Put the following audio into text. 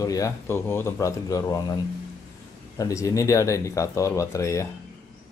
Ya, suhu temperatur di luar ruangan. Dan di sini dia ada indikator baterai ya.